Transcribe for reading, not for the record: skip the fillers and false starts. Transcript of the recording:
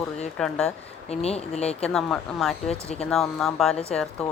കുറുകിയിട്ടുണ്ട്. ഇനി ഇതിലേക്ക് നമ്മൾ മാറ്റി വെച്ചിരിക്കുന്ന ഒന്നാം പാൽ ചേർത്ത്.